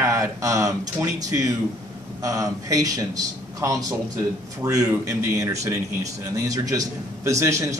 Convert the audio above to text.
Had 22 patients consulted through MD Anderson in Houston, and these are just physicians.